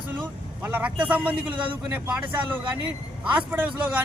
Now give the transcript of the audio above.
వాళ్ళ రక్త సంబంధికులు చదువుకునే పాఠశాలలో కానీ హాస్పిటల్స్లో కానీ.